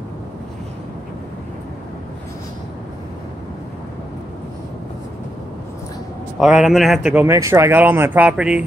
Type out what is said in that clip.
All right, I'm gonna have to go make sure I got all my property.